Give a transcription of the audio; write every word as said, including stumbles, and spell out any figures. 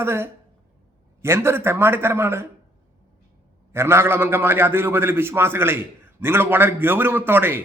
അത് എന്തൊരു തെമ്മാടിത്തരമാണ്! എറണാകുളം അങ്കമാലി അതിരൂപതയിലെ വിശ്വാസികളെ, നിങ്ങൾ വളരെ ഗൗരവത്തോടെ.